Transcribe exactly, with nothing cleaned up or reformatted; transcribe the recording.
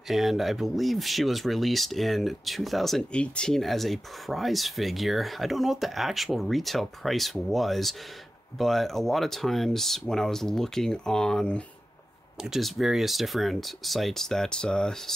And I believe she was released in two thousand eighteen as a prize figure. I don't know what the actual retail price was, but a lot of times when I was looking on just various different sites that uh,